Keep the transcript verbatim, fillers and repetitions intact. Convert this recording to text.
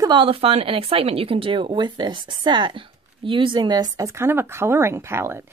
Think of all the fun and excitement you can do with this set, using this as kind of a coloring palette.